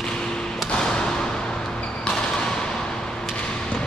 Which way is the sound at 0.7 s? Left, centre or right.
Centre.